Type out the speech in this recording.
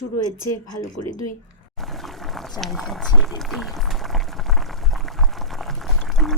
রয়েছে, ভালো করে ধুই, চালটা ছেড়ে দিই।